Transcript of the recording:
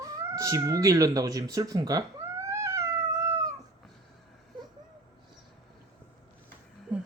지 무게 잃는다고 지금 슬픈가?